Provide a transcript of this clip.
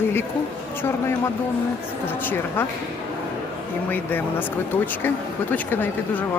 Базиліку Чорної Мадонни. Це теж черга. І ми йдемо. У нас квиточки. Квиточки знайти дуже важко.